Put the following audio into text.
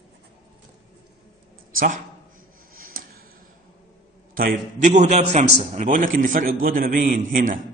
صح؟ طيب دي جهدها ب5، أنا بقول لك ان فرق الجهد ما بين هنا.